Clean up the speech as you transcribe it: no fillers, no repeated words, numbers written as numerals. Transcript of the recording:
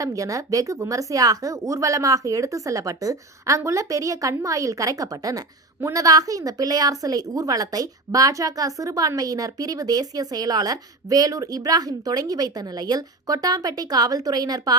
என வெகு விமரிசையாக ஊர்வலமாக எடுத்து செல்லப்பட்டு அங்குள்ள பெரிய கண்மாயில் கரைக்கப்பட்டன. முன்னதாக இந்த பிள்ளையார் சிலை ஊர்வலத்தை பாஜக சிறுபான்மையினர் பிரிவு தேசிய செயலாளர் வேலூர் இப்ராஹிம் தொடங்கி வைத்த நிலையில் கொட்டாம்பட்டி காவல்துறையினர்.